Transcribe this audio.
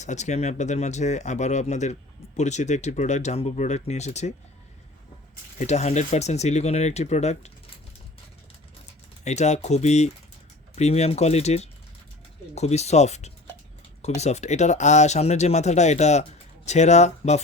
আজকে আমি আপনাদের মাঝে আবারও আপনাদের পরিচিত একটি product, jumbo product নিয়ে এসেছি। এটা 100% সিলিকনের একটি প্রোডাক্ট। এটা খুবই প্রিমিয়াম কোয়ালিটির, খুবই সফট, খুবই সফট। এটার সামনের যে মাথাটা, এটা ছেঁড়া বা